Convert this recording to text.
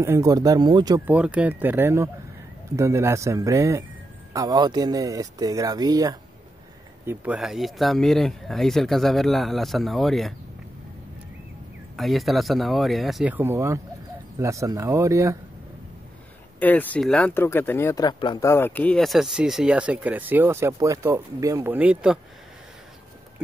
Engordar mucho porque el terreno donde la sembré abajo tiene gravilla. Y pues ahí está, miren, ahí se alcanza a ver la zanahoria. Ahí está la zanahoria, así es como van la zanahoria. El cilantro que tenía trasplantado aquí, ese sí ya se creció, se ha puesto bien bonito.